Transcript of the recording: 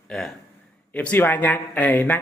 เอฟซีว่ายังไอ้นาง